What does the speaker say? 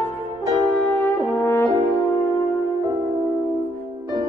(no speech)